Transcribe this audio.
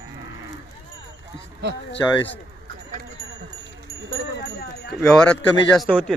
40. व्यवहारात कमी जास्त होतील.